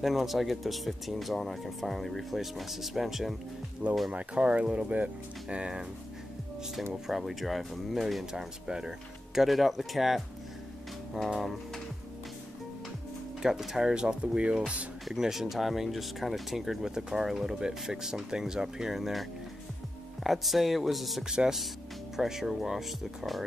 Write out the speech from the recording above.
Then once I get those 15s on, I can finally replace my suspension, lower my car a little bit, and this thing will probably drive a million times better. Gutted out the cat, got the tires off the wheels, ignition timing, just kind of tinkered with the car a little bit, fixed some things up here and there. I'd say it was a success. Pressure washed the car.